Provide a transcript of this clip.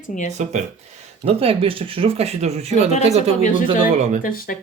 Super. No to jakby jeszcze krzyżówka się dorzuciła do tego, to byłbym zadowolony. Też tak.